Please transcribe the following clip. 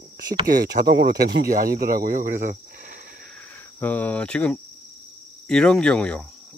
쉽게 자동으로 되는 게 아니더라고요. 그래서 지금 이런 경우요.